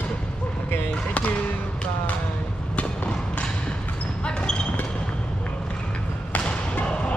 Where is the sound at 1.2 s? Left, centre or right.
Left.